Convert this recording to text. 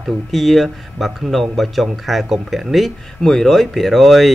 ធូរធារបាទក្នុងបើចុងខែកុម្ភៈនេះ100%។